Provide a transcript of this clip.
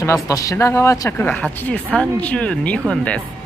ますと品川着が8時32分です。